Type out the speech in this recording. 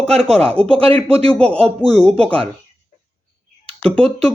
উপকার করা, উপকারীর প্রতি উপকার। তো।